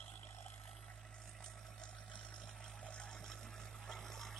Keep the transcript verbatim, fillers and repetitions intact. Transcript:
(no speech)